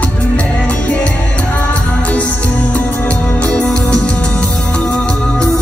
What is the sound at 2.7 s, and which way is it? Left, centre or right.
Music, centre.